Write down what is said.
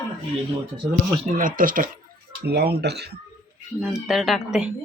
सगळं मशनीला आत्ताच टाक, लावून टाक. नंतर टाकते.